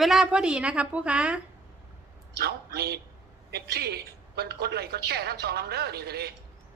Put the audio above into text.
เวลาพอดีนะคะปู่คะ เอาให้ FC เพิ่นกดไลค์กดแชร์ทั้งสองลำเด้อนี่ก็เลย